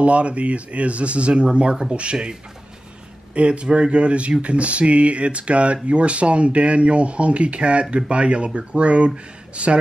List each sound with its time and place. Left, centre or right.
0.0 s speech: right
3.3 s speech: right